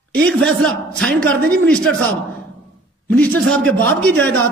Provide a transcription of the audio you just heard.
एक फैसला साइन कर दें जी मिनिस्टर साहब, मिनिस्टर साहब के बाप की जायदाद।